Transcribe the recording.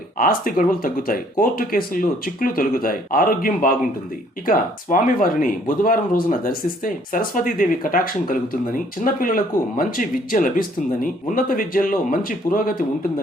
ఆస్తి గొడవలు తగ్గుతాయి. కోర్టు కేసుల్లో చిక్కులు తొలగుతాయి. ఆరోగ్యం బాగుంటుంది. ఇక స్వామివారిని బుధవారం రోజున దర్శిస్తే సరస్వతీదేవి కటాక్షం కలుగుతుందని, చిన్నపిల్లలకు మంచి విద్య లభిస్తుందని, ఉన్నత విద్యల్లో మంచి పురోగతి ఉంటుందని.